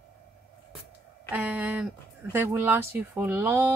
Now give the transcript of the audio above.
And they will last you for a long,